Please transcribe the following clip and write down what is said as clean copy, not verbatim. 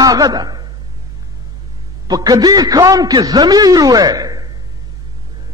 هغه ده. په کدی قوم کې ضمیر وای.